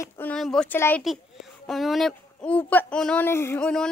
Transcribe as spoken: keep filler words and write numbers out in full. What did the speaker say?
उन्होंने बहुत चलाई थी, उन्होंने ऊपर उन्होंने उन्होंने।